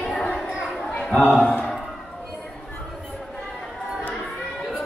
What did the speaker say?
Ah.